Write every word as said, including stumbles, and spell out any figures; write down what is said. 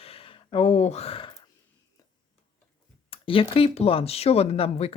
Ох. Який план? Що вони нам викажуть?